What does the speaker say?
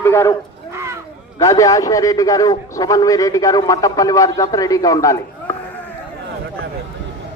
గారు, గాది ఆశారెడ్డి గారు, సుమన్వి రెడ్డి గారు, మట్టంపల్లి వారి జత రెడీగా ఉండాలి.